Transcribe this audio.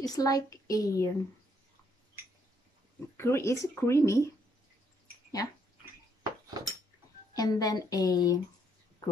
It's like a, it's creamy, yeah. And then a